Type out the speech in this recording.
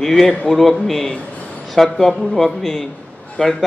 વિવેકપૂર્વકની, સત્વપૂર્વકની કરતા.